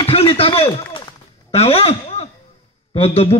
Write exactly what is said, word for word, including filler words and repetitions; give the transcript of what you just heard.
Thangni tabo tao Poddo.